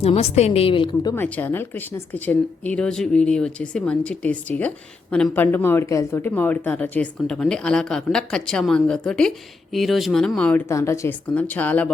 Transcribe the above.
నమస్తే అండి, welcome to my channel Krishna's kitchen. ఈరోజు వీడియో వచ్చేసి మంచి టేస్టీగా మనం పండు మామిడికాయలతోటి మామిడి తాండ్ర చేసుకుంటామండి. అలా కాకుండా కచ్చా మాంగతోటి ఈరోజు మనం మామిడి తాండ్ర చేసుకుందాం. చాలా.